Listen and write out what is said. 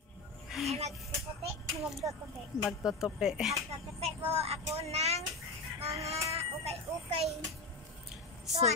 Ay, magtutupi. Magtutupi. Magtutupi. Magtutupi po ako ng mga ukay-ukay. So,